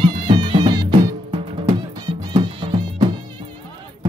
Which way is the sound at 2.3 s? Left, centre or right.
Centre.